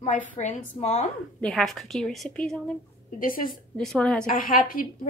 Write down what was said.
My friend's mom. They have cookie recipes on them. This is This one has a happy.